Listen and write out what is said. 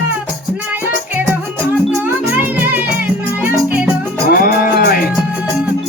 নায়কের মতো ভাইরে, নায়কের মতো। হয়।